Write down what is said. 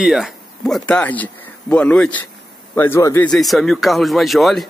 Dia, boa tarde, boa noite. Mais uma vez aí, seu amigo Carlos Magioli.